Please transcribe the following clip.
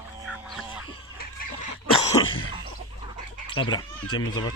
Dobra, idziemy zobaczyć.